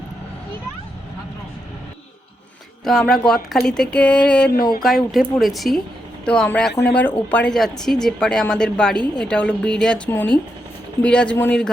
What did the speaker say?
তো আমরা গদখালি থেকে নৌকায় উঠে পড়েছি। তো আমরা এখন এবার ওপারে যাচ্ছি, যে পারে আমাদের বাড়ি। এটা হলো বিরাজমণির।